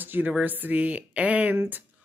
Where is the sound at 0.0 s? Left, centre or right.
Right.